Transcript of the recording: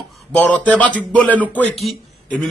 Bọ̀rọ̀ tẹ́ bá ti gbọ́ lẹ́nu Kóìkí, èmi.